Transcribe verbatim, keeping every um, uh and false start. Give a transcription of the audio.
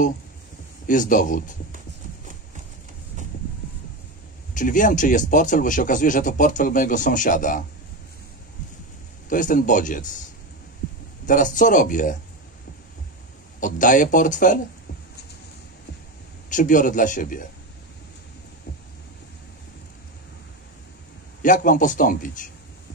Jest dowód. Czyli wiem, czy jest portfel, bo się okazuje, że to portfel mojego sąsiada. To jest ten bodziec. Teraz co robię? Oddaję portfel? Czy biorę dla siebie? Jak mam postąpić?